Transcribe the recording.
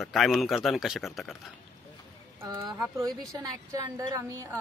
काय म्हणून करता आणि कशा करता करता? हा प्रोहिबिशन ॲक्टच्या अंडर आम्ही.